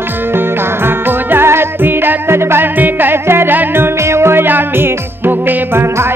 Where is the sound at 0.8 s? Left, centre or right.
Right.